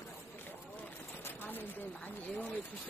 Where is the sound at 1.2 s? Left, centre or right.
Left.